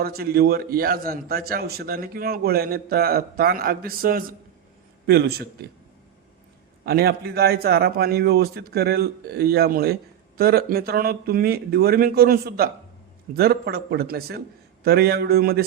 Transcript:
Liver या जंताच्या औषधाने किंवा गोळ्याने ताण अगदी सहज पेलू शकते आणि आपली गाय चारा पाणी व्यवस्थित करेल यामुळे. तर मित्रांनो, तुम्ही डिवर्मिंग करून सुद्धा जर फरक पडत नसेल तर या व्हिडिओमध्ये.